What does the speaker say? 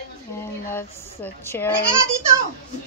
And that's the cherry. Halika na dito!